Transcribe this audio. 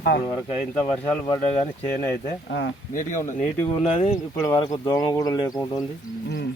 ఇప్పుడు వరకు ఇంత వర్షాలు పడ్డా కానీ చేను అయితే నీట్గా ఉన్నది. నీట్గా ఉన్నది. ఇప్పటి వరకు దోమ కూడా లేకుండా ఉంది.